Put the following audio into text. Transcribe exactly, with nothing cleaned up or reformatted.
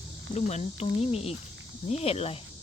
ดูเหมือนตรงนี้มีอีก นี่เห็ดอะไร